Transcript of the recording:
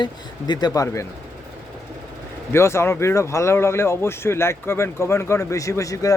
দিতে পারবেন। ভিউয়ার্স, আমার ভিডিওটা ভালো লাগলে অবশ্যই লাইক করবেন, কমেন্ট করবেন, বেশি বেশি করে।